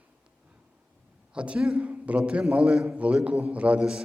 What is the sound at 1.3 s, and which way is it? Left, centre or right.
Speech, centre.